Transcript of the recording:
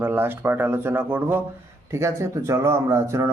Last part আলোচনা করব, ঠিক আছে? তো চলো আমরা আচরণ।